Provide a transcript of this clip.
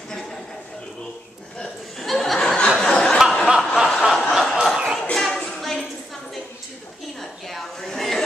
I think that is related to something to the peanut gallery.